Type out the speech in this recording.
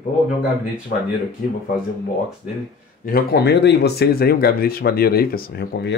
Vamos ver um gabinete maneiro aqui, vou fazer um box dele. E recomendo aí vocês aí um gabinete maneiro aí, pessoal. Recomendo.